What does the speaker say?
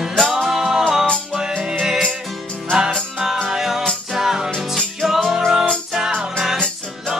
Long way out of my own town into your own town, and it's a long.